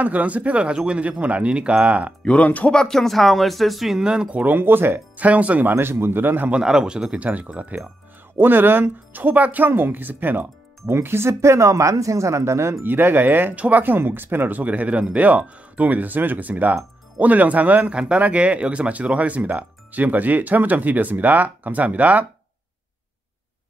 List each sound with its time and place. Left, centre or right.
0.0 s speech: right
2.2 s speech: left
2.7 s speech: centre
4.4 s a man's voice: right
5.1 s speech: right
5.7 s a man's voice: right
6.5 s a man's voice: centre
7.2 s speech: right
8.4 s speech: right
9.7 s speech: right
12.8 s a man's voice: right
13.9 s a man's voice: right
14.6 s speech: right